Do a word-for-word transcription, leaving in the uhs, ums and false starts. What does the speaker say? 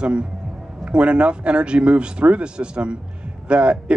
When enough energy moves through the system that it